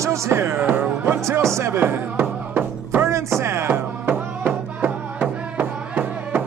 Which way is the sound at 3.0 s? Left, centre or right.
Right.